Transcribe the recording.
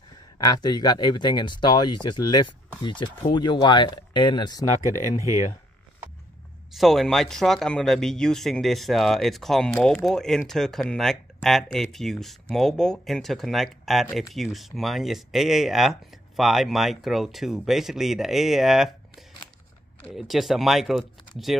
After you got everything installed, you just pull your wire in and snug it in here. So in my truck, I'm gonna be using this, it's called Mobile Interconnect Add a Fuse. Mobile Interconnect Add a Fuse. Mine is AAF 5 Micro 2. Basically, the AAF, just a micro 0.